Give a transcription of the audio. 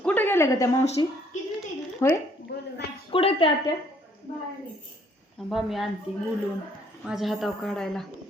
कुठे गेल्या ग त्या मावशी? होय, कुठे त्या आत्या? थांबा, मी आणते बोलून माझ्या हातावर काढायला.